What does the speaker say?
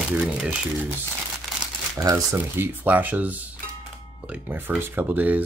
If you have any issues, I had some heat flashes like my first couple days.